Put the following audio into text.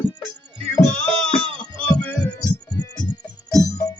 কি বা হবে?